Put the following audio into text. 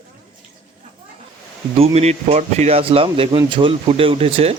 2 minute পর ফিরে আসলাম, দেখুন ঝোল ফুটে উঠেছে।